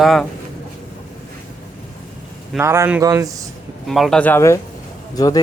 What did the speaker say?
নারায়ণগঞ্জ মালটা যাবে। যদি।